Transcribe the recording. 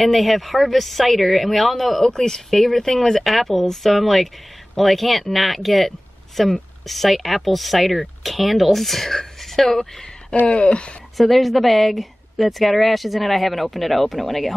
And they have harvest cider, and we all know Oakley's favorite thing was apples, so I'm like, well, I can't not get some apple cider candles. So there's the bag that's got her ashes in it. I haven't opened it. I'll open it when I get home.